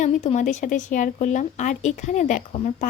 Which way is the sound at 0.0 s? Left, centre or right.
Left.